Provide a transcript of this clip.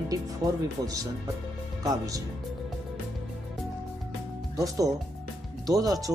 24वीं position पर काबिज है। दोस्तों, 2024।